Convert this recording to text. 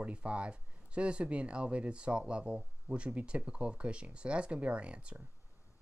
45. So this would be an elevated salt level, which would be typical of Cushing. So that's going to be our answer.